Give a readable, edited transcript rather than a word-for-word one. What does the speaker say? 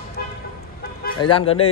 Thời gian gần đây.